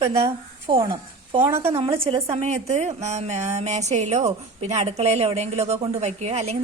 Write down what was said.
ഇപ്പം എന്താ ഫോണൊക്കെ നമ്മൾ ചില സമയത്ത് മേശയിലോ പിന്നെ അടുക്കളയിലോ എവിടെയെങ്കിലുമൊക്കെ കൊണ്ട് വയ്ക്കുക, അല്ലെങ്കിൽ.